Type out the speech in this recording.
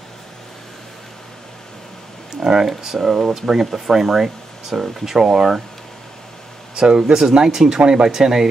Alright, so let's bring up the frame rate. So Control R. So this is 1920 by 1080.